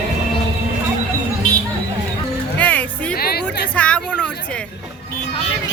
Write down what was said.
এই শিবও ঘুরছে, সাপও নড়ছে।